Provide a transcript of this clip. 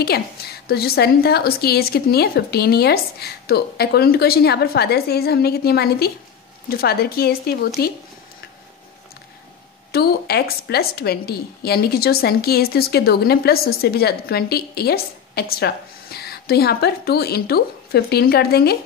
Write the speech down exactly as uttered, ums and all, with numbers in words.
ठीक है, तो जो सन था उसकी एज कितनी है, फिफ्टीन ईयर्स। तो according to question यहाँ पर फादर्स एज हमने कितनी मानी थी, जो फादर की एज थी वो थी to x plus twenty, यानी कि जो सन की एज थी उसके दोगुने प्लस उससे भी ज़्यादा twenty years extra. तो यहाँ पर two into fifteen कर देंगे।